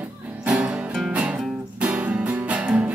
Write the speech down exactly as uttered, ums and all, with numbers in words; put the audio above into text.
(no speech)